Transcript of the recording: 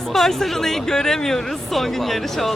Barcelona'yı göremiyoruz. Son gün yarışı oldu.